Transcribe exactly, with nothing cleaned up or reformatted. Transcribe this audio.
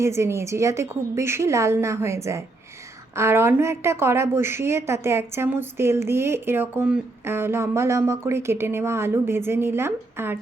ভেজে নিয়েছি, যাতে খুব বেশি লাল না হয়ে যায়। আর অন্য একটা কড়া বসিয়ে তাতে এক চামচ তেল দিয়ে এরকম লম্বা লম্বা করে কেটে নেওয়া আলু ভেজে নিলাম। আর।